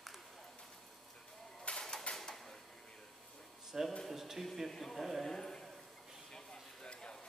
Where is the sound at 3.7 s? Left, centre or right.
Centre.